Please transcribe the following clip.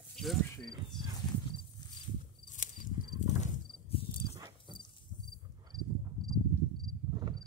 Jib sheets.